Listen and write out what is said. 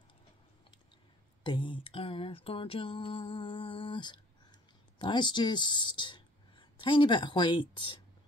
They are gorgeous. That is just tiny bit of white.